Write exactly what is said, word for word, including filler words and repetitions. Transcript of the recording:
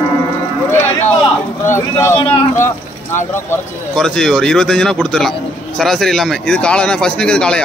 குறைச்சி ஒரு இருபத்தஞ்சுனா கொடுத்துடலாம் சராசரி இல்லாமல். இது காளைனா ஃபர்ஸ்ட்டுக்கு இது காளையா?